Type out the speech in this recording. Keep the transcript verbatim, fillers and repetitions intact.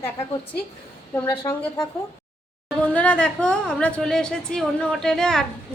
দেখা করছি, তোমরা সঙ্গে থাকো। বন্ধুরা দেখো, আমরা চলে এসেছি অন্য হোটেলে। আর।